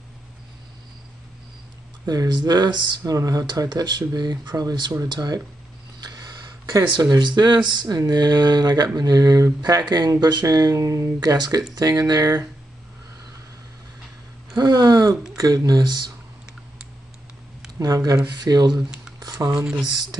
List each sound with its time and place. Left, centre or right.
2.0 s speech: right
3.0 s speech: right
10.4 s speech: right
11.1 s speech: right
11.7 s speech: right
14.6 s speech: right
15.3 s speech: right
17.7 s speech: right
18.2 s speech: right
18.7 s speech: centre
19.1 s speech: right